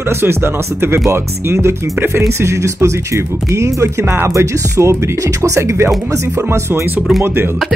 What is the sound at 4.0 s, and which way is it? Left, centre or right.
Speech, right.